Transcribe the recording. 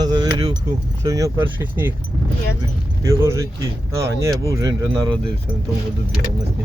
Завірюху, що в нього перший сніг Ні. в його житті. А, ні, був вже, він вже народився, він в тому году бігав на сніг.